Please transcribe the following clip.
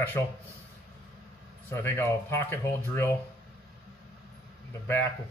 Special. So I think I'll pocket hole drill the back. We'll